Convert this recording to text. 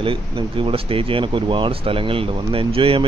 നിങ്ങൾക്ക് ഇവിടെ സ്റ്റേ ചെയ്യാനൊക്കെ ഒരുപാട് സ്ഥലങ്ങളുണ്ട്, വന്ന് എൻജോയ് ചെയ്യാൻ.